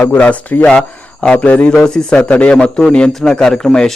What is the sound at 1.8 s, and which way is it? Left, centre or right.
A man's voice, centre.